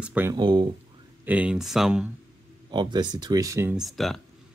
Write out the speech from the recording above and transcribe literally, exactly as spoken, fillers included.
point oh in some of the situations that.